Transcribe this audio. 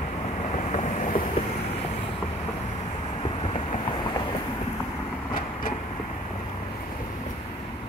(no speech)